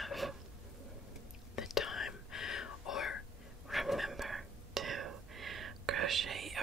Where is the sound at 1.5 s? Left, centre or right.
Left.